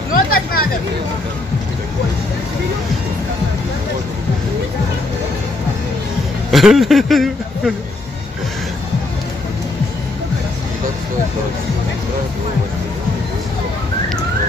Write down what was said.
Ну а так надо.